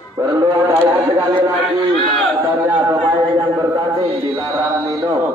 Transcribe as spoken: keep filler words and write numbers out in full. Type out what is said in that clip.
Perlu Anda ingat sekali lagi bahwasannya pemain yang bertanding dilarang minum.